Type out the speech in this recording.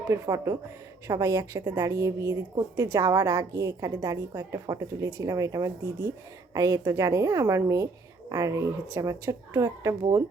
Photo, সবাই একসাথে দাঁড়িয়ে বিয়ে করতে যাওয়ার আগে এখানে দাঁড়িয়ে কয়েকটা ফটো তুলেছিলাম। এটা আমার দিদি, আর এ তো জানে আমার মেয়ে, আর এই হচ্ছে আমার ছোট্ট একটা বোন।